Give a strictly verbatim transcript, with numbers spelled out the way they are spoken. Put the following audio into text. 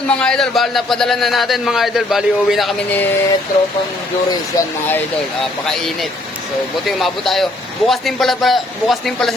Mga idol, bali na padala na natin mga idol. Bali uwi na kami ni Tropang Juris yan mga idol. Ah, pakainit. So buti umabot tayo. Bukas din pala, pala bukas din pala.